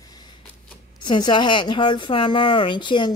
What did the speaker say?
Since I hadn't heard from her and she